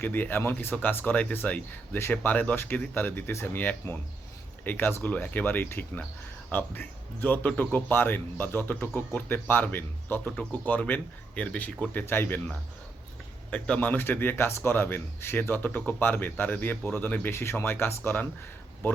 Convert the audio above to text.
দিয়ে এমন কিছু কাজ করাইতে চাই যে সে পারে 10 কেজি, তারে দিতেছি আমি 1 মণ। এই কাজগুলো একেবারেই ঠিক না। আপনি যতটুকু পারেন বা যতটুকু করতে পারবেন ততটুকু করবেন, এর বেশি করতে চাইবেন না। একটা মানুষকে দিয়ে কাজ করাবেন, সে যতটুকু পারবে তারে দিয়ে প্রয়োজনে বেশি সময় কাজ করান।